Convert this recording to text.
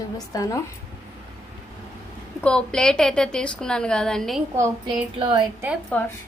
చూపిస్తాను. ఇంకో ప్లేట్ అయితే తీసుకున్నాను కదండి. ఇంకో ప్లేట్లో అయితే ఫస్ట్.